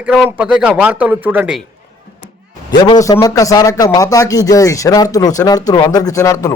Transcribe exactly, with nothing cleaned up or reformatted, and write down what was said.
కార్యక్రమం ప్రత్యేక వార్తలు చూడండి. జయబోలో సమ్మక్క సారక్క మాతాకి జై. శరణార్థులు, శరణార్థులు, అందరికీ శరణార్థులు.